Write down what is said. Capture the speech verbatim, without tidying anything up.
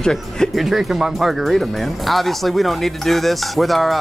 You're drinking my margarita, man. Obviously, we don't need to do this with our uh,